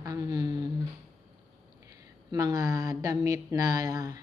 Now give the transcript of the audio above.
Ang mga damit na.